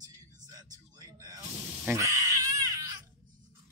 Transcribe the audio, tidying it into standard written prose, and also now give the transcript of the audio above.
Hang on.